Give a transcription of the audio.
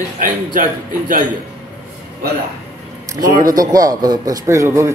Voilà. Sono venuto qua, per speso 12.